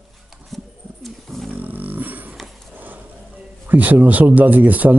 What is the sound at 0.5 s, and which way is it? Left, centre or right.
Bird, centre.